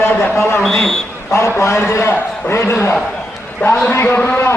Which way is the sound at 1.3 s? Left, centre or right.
Left.